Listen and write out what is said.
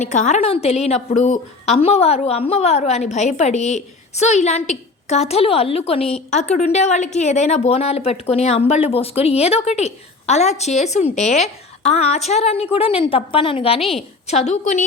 కారణం తెలియనప్పుడు అమ్మవారు అమ్మవారు అని భయపడి సో ఇలాంటి కథలు అల్లుకొని అక్కడుండే వాళ్ళకి ఏదైనా బోనాలు పెట్టుకొని అంబళ్ళు పోసుకొని ఏదో ఒకటి అలా చేసుంటే ఆ ఆచారాన్ని కూడా నేను తప్పనను. కానీ చదువుకుని.